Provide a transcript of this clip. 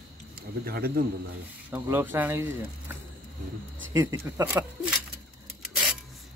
ଏବେ ଝାଡ଼ି ଦିଅନ୍ତୁ ନା। ତମ ଗ୍ଲୋଭ୍ସଟା ଆଣିକି।